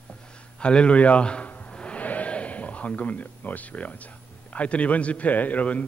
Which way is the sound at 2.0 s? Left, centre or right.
Left.